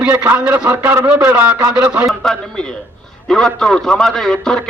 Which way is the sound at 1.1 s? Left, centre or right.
Centre.